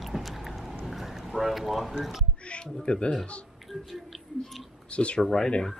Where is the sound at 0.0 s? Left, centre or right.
Centre.